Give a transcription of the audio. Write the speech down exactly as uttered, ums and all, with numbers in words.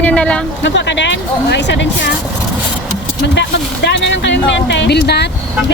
Nyo na lang. Magpa ka din? Oo, isa din siya. Magda magdaan na lang kami mente. Bildat.